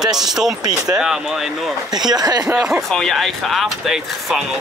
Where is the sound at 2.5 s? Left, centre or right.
Centre.